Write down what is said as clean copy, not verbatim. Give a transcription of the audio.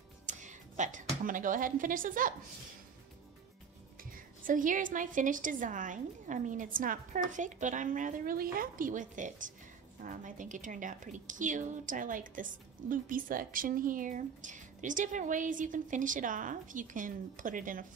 But I'm gonna go ahead and finish this up. So here's my finished design. I mean, it's not perfect, but I'm rather really happy with it. I think it turned out pretty cute. I like this loopy section here. There's different ways you can finish it off. You can put it in a